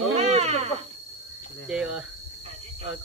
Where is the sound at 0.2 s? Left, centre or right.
Right.